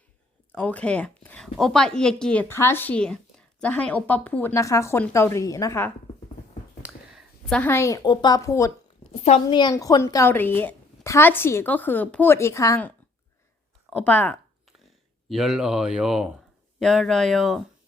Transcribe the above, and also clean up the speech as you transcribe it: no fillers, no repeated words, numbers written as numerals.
โอเค โอปาเอียกีทาชิจะให้โอปาพูดนะคะ คนเกาหลีนะคะ จะให้โอปาพูดสำเนียงคนเกาหลีทาชิก็คือพูดอีกครั้ง โอปา 열어요. 열어요.